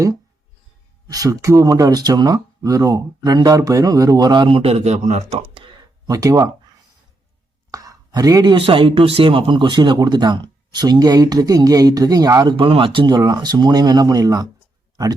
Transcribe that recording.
So Q மட்டும் அடிச்சிட்டோம்னா வெறும் ரெண்டு ஆர் போயிடும், வெறும் ஒரு ஆர் மட்டும் இருக்குது அப்படின்னு அர்த்தம். ஓகேவா? ரேடியஸும் ஹைட்டும் சேம் அப்படின்னு கொஸ்டினில் கொடுத்துட்டாங்க. ஸோ இங்கே ஹைட் இருக்குது, இங்கே ஹைட் இருக்குது, இங்கே ஆருக்கு பதிலா நம்ம ஹச்சுன்னு சொல்லலாம். ஸோ மூணையுமே என்ன பண்ணிடலாம்?